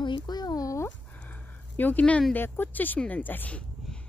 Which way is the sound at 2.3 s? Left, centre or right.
Left.